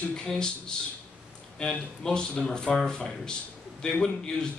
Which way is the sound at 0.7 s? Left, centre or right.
Centre.